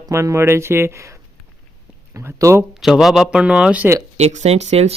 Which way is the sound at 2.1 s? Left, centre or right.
Right.